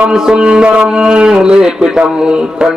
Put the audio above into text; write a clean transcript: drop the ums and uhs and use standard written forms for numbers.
Sundaram लेपितं।